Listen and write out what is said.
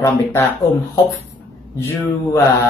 Ƀing ta ôm hopf ju